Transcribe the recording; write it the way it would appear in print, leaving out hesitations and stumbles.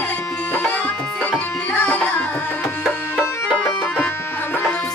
रतिया से केकरा लागी। हम तो।